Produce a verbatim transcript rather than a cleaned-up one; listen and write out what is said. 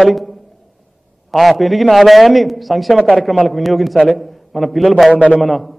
ఆ పెరిగిన ఆదాయాన్ని సంక్షేమ కార్యక్రమాలకు వినియోగించాలి, మన పిల్లలు బాగుండాలి, మన.